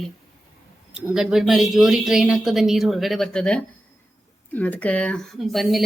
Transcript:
ಗಡ್ಬಡ್ ಮಾಡಿ ಜೋರಿಗೆ ಟ್ರೈನ್ ಆಗ್ತದೆ, ನೀರು ಹೊರಗಡೆ ಬರ್ತದೆ. ಅದಕ್ಕೆ ಬಂದಮೇಲೆ.